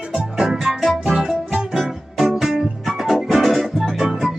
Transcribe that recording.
(no speech)